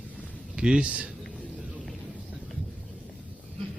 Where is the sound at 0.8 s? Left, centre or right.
Right.